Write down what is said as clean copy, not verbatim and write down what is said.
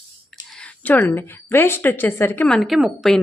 చూడండి, వేస్ట్ వచ్చేసరికి మనకి 30.